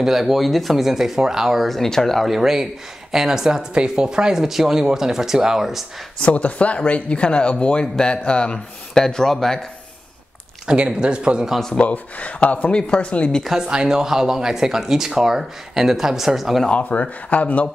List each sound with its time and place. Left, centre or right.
0.0 s speech: centre
1.7 s speech: centre
2.2 s speech: centre
6.1 s speech: left
8.9 s speech: centre
11.0 s speech: right
11.8 s speech: left
12.7 s speech: left
13.6 s speech: centre
16.7 s speech: left